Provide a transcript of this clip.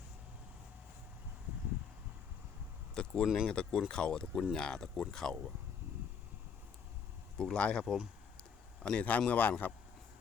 ตระกูลหยัง ตระกูลข้าว ตระกูลหญ้า ตระกูลข้าว ปลูกหลายครับผม อันนี้ทางเมือบ้านครับ